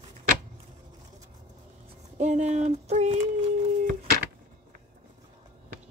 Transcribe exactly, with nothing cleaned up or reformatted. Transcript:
And I'm free.